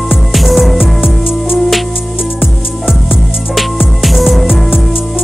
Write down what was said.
(no speech)